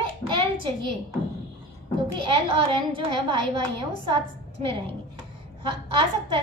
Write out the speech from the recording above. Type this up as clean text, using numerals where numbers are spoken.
L चाहिए, क्योंकि L और N जो है भाई भाई हैं, वो साथ में रहेंगे। हाँ, आ सकता है।